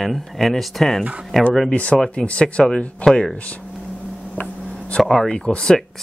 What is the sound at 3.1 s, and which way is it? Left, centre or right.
Speech, centre.